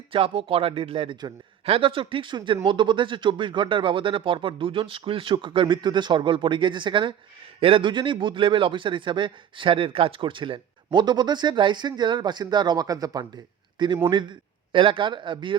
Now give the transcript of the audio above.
চাপ ও কড়া ডেডলাইনের জন্য। হ্যাঁ দর্শক, ঠিক শুনছেন, মধ্যপ্রদেশে 24 ঘন্টার ব্যবধানে পরপর দুজন স্কুল শিক্ষকের মৃত্যুতে সরগোল পড়ে গিয়েছে সেখানে। এরা দুজনেই booth level officer হিসাবে স্যারের কাজ করছিলেন। মধ্যপ্রদেশের রায়সেন জেলার বাসিন্দা রমাকান্ত পান্ডে, তিনি মনির এলাকার বিএল।